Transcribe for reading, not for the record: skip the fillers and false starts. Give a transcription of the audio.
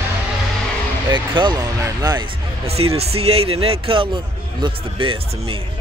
That color on there, nice. And see the C8 in that color looks the best to me.